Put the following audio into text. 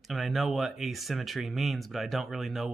I mean, I know what asymmetry means, but I don't really know